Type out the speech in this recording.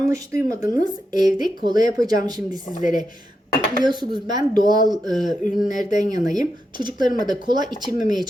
Yanlış duymadınız, evde kola yapacağım şimdi sizlere. Biliyorsunuz ben doğal ürünlerden yanayım. Çocuklarıma da kola içirmemeye